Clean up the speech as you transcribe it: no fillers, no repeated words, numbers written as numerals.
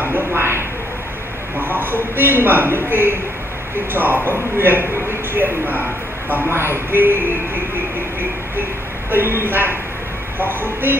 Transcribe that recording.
Nước ngoài mà họ không tin vào những cái trò bấm huyệt, những cái chuyện mà ngoài cái Tây y ra, họ không tin.